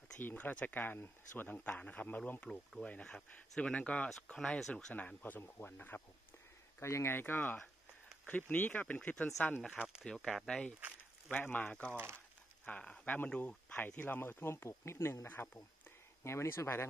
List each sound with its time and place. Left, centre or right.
0.2 s speech: left; by 4.9 s centre
4.9 s speech: left
10.1 s speech: centre
11.2 s speech: left